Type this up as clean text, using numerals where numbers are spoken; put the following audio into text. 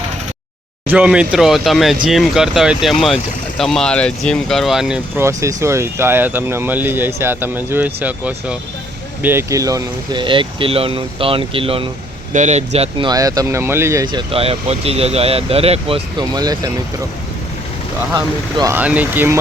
જો મિત્રો, તમે જીમ કરતા હોય તેમજ તમારે જીમ કરવાની પ્રોસેસ હોય તો અહીંયા તમને મળી જાય છે. આ તમે જોઈ શકો છો, 2 કિલોનું છે, 1 કિલોનું, 3 કિલોનું, દરેક જાતનું અહીંયા તમને મળી જાય છે. તો અહીંયા પહોંચી જજો, અહીંયા દરેક વસ્તુ મળે છે મિત્રો. તો હા મિત્રો, આની કિંમત.